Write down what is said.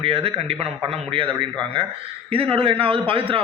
முடியாது, கண்டிப்பாக நம்ம பண்ண முடியாது அப்படின்றாங்க. இது நடுவில் என்ன ஆகுது, பவித்ரா.